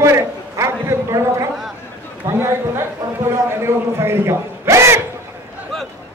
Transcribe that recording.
ആ കുട്ടിയെ തൊഴിലാക്കണം. ഭംഗിയായിട്ടുണ്ട്, കുഴപ്പമില്ല, എല്ലാവരും സഹകരിക്കാം.